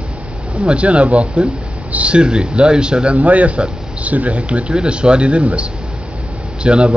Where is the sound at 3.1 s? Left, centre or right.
Right.